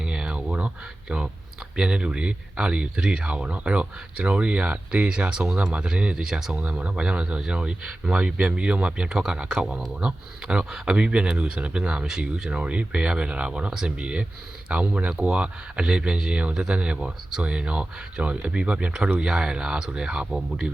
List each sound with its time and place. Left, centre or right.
0.0 s a sound: centre
1.7 s speech: centre
6.6 s speech: right